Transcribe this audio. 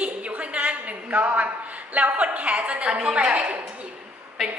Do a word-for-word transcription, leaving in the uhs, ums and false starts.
หินอยู่ข้างหน้าหนึ่งก้อน แล้วคนแคระจะเดินเข้าไปให้ถึงหิน เป็น